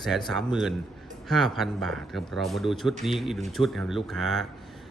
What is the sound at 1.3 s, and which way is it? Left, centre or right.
A man's voice, centre.